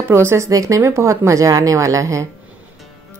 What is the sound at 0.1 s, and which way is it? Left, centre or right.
Speech, right.